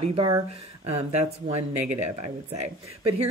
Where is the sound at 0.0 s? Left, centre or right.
Right.